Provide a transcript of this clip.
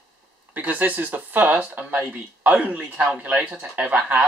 Because this is the first and maybe only calculator to ever have